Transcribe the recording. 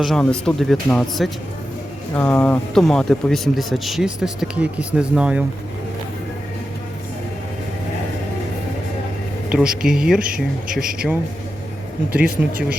Баклажани 119, томати по 86, ось такі якісь, не знаю. Трошки гірші чи що. Тріснуті вже.